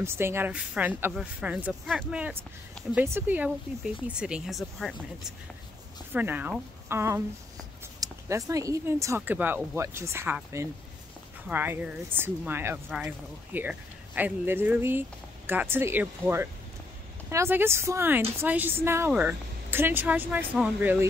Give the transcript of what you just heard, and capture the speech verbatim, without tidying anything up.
I'm staying at a friend of a friend's apartment, and basically I will be babysitting his apartment for now. Um, let's not even talk about what just happened prior to my arrival here. I literally got to the airport and I was like, it's fine, the flight is just an hour. Couldn't charge my phone really.